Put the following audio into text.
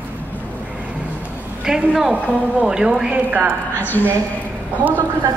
天皇皇后両陛下はじめ皇族方。